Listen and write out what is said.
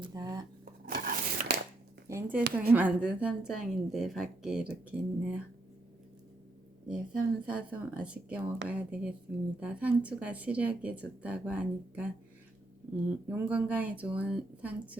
앵재송이 만든 쌈장인데 밖에 이렇게 있네요. 예, 쌈 싸서 맛있게 먹어야 되겠습니다. 상추가 시력에 좋다고 하니까 눈 건강에 좋은 상추.